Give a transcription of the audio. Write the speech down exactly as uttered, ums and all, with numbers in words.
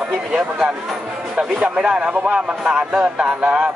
พี่ไปเยอะเหมือนกัน แต่พี่จำไม่ได้นะครับเพราะว่ามันนานเนิ่นนานแล้วฮะ